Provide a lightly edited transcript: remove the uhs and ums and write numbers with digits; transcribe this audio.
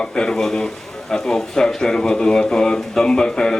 ಆಗ್ತಾ ಇರ್ಬೋದು, ಅಥವಾ ಉಪ್ಸ ಆಗ್ತಾ ಇರ್ಬೋದು, ಅಥವಾ ದಮ್ ಬರ್ತಾ ಇರೋದು.